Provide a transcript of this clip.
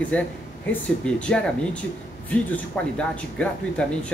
Quiser receber diariamente vídeos de qualidade gratuitamente.